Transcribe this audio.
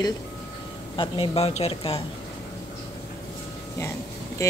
At may voucher ka. Yan. Okay.